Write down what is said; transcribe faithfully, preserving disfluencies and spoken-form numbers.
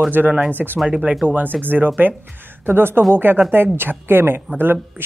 Four zero nine six multiply two one six zero पे। तो दोस्तों वो क्या करता है, एक झपके में, मतलब।